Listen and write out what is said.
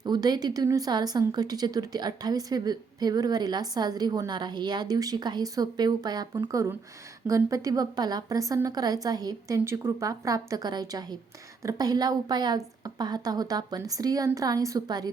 उदय तिथीनुसार संकष्टी चतुर्थी 28 फेब्रुवारीला साजरी होणार आहे. या दिवशी काही सोपे उपाय आपण करून गणपती बाप्पाला प्रसन्न करायचं आहे, त्यांची कृपा प्राप्त करायची आहे. तर पहिला उपाय आज पाहत आहोत आपण, श्रीयंत्र आणि सुपारी.